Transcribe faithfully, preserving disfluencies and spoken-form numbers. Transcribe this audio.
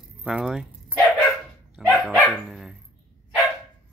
Vàng ơi. Thằng này đo chân này này.